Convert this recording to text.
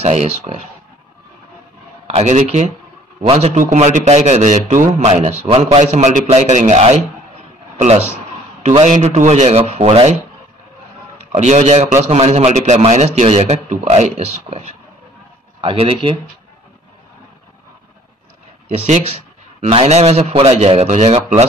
I square. आगे देखिए 1 से 2 को मल्टीप्लाई कर दीजिए 2 माइनस 1 को आई से मल्टीप्लाई करेंगे i plus 2i into 2 हो जाएगा 4i और ये हो जाएगा प्लस का माइनस से मल्टीप्लाई माइनस, ये हो जाएगा 2i square. आगे देखिए ये 6 9i में से 4i जाएगा तो हो जाएगा प्लस।